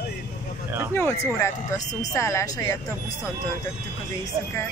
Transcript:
Ja. Hát 8 órát utaztunk, szállás helyett a buszon töltöttük az éjszakát.